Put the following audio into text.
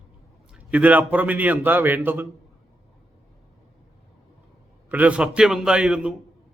ഇതിലപ്പുറം ഇനി എന്താ വേണ്ടത്? പക്ഷെ സത്യം എന്തായിരുന്നു?